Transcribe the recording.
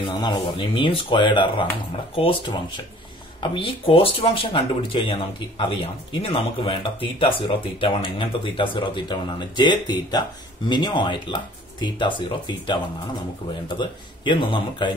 നമ്മൾ പറഞ്ഞു. മീൻ squared error ആണ് നമ്മുടെ കോസ്റ്റ് ഫംഗ്ഷൻ. അപ്പൊ ഈ കോസ്റ്റ് ഫംഗ്ഷൻ കണ്ടുപിടിച്ചു കഴിഞ്ഞാൽ നമുക്ക് അറിയാം ഇനി നമുക്ക് വേണ്ട തീറ്റ 0 തീറ്റ 1 എങ്ങനത്തെ തീറ്റ 0 തീറ്റ 1 ആണ്? ജെ തീറ്റ മിനിമം ആയിട്ടുള്ള തീറ്റ 0 തീറ്റ 1 ആണ് നമുക്ക് വേണ്ടത് എന്ന് നമ്മൾ കഴിഞ്ഞ